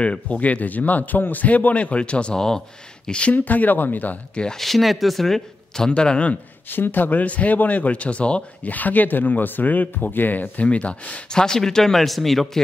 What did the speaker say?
보게 되지만 총 3번에 걸쳐서 신탁이라고 합니다. 신의 뜻을 전달하는 신탁을 3번에 걸쳐서 하게 되는 것을 보게 됩니다. 41절 말씀이 이렇게